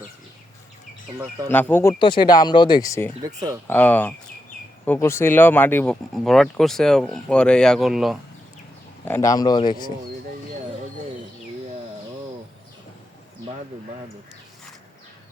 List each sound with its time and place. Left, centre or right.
1.5 s speech: centre
3.2 s speech: centre
3.7 s speech: centre
9.0 s speech: centre